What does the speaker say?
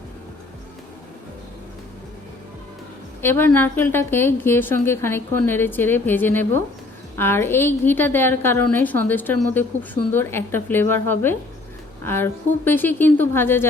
এবার নারকেলটাকে ঘিয়ের সঙ্গে খানিকক্ষণ নেড়ে চেড়ে ভেজে নেব। আর এই ঘিটা দেওয়ার কারণে সন্দেশটার মধ্যে খুব সুন্দর একটা ফ্লেভার হবে। আর খুব বেশি কিন্তু ভাজা যাবে।